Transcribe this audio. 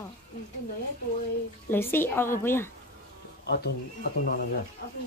Lấy xí ở bây giờ. Ở tôi nó là.